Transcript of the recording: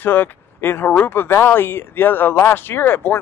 Took in Jurupa Valley last year at Born.